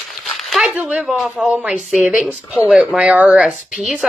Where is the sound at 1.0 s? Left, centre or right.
Centre.